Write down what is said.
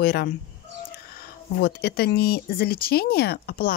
Вот, это не за лечение оплата.